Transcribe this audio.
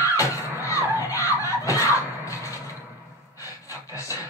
Fuck this.